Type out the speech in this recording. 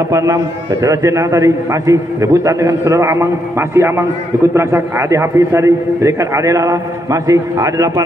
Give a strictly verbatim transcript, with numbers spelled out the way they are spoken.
Delapan enam Saudara Jenang tadi masih rebutan dengan saudara Amang, masih Amang ikut meraksak Ade Hafiz tadi, berikan Ade Lala, masih ada delapan.